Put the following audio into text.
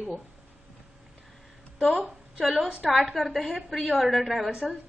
हो। तो चलो स्टार्ट करते हैं pre order traversal.